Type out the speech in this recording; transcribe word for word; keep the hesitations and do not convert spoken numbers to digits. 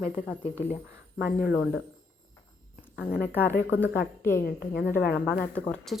സമയത്ത് കത്തിയിട്ടില്ല, മഞ്ഞുള്ളതുകൊണ്ട്. അങ്ങനെ കറിയൊക്കെ ഒന്ന് കട്ടിയായി കേട്ടോ. ഞാൻ എന്നിട്ട് വിളമ്പാൻ നേരത്ത് കുറച്ച്.